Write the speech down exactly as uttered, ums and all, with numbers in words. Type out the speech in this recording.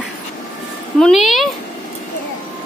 মুনি।